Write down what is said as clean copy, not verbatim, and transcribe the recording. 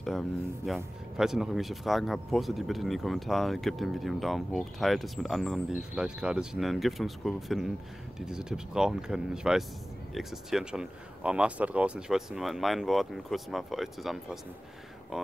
Ja, falls ihr noch irgendwelche Fragen habt, postet die bitte in die Kommentare, gebt dem Video einen Daumen hoch, teilt es mit anderen, die vielleicht gerade sich in einer Entgiftungskur befinden, die diese Tipps brauchen können. Ich weiß, die existieren schon en masse da draußen. Ich wollte es nur mal in meinen Worten kurz mal für euch zusammenfassen.